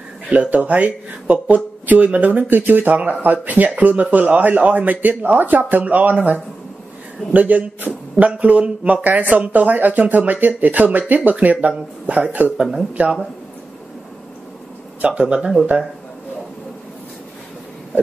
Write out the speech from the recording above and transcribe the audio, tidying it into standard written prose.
លើទៅហើយ។ ពុទ្ធជួយមនុស្សហ្នឹង គឺជួយត្រង់ឲ្យភ្ញាក់ខ្លួនមកធ្វើល្អ ហើយល្អហើយមិនទៀត ល្អចប់ត្រឹមល្អហ្នឹងហើយ។ ដូចយើងដឹងខ្លួនមកកែសុំទោសហើយ ឲ្យខ្ញុំធ្វើមិនទៀត ទេធ្វើមិនទៀត បើគ្នាដឹងហើយធ្វើប៉ុណ្ណឹងចប់ហើយ ចប់ត្រឹមប៉ុណ្ណឹងលោកតា។